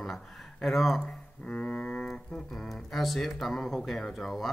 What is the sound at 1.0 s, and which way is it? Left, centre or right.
Music, left.